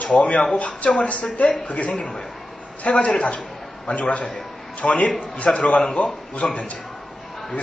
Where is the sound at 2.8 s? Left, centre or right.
Left.